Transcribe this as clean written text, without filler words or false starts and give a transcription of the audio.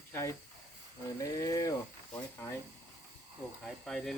ชัย เร็วขอให้หาย โรคหายไปเ